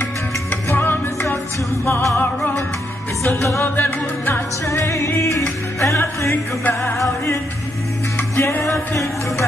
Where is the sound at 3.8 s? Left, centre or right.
Left.